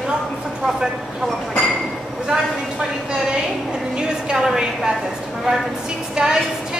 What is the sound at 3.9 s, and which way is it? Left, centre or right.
A woman's voice, centre.